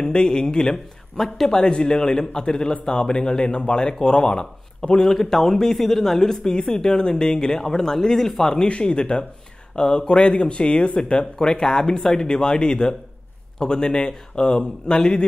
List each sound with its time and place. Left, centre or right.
0.0 s speech: left
1.1 s speech: centre
1.5 s speech: left
5.0 s speech: centre
8.6 s speech: left